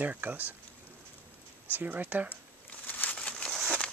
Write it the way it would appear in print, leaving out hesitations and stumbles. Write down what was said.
There it goes. See it right there?